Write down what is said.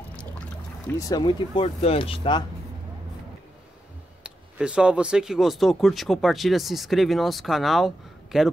Isso é muito importante, tá? Pessoal, você que gostou, curte, compartilha, se inscreve no nosso canal. Quero